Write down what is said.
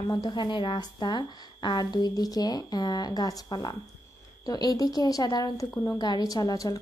মধ্যখানে রাস্তা আর দুই দিকে গাছপালা। তো এইদিকে সাধারণত কোনো গাড়ি চলাচল।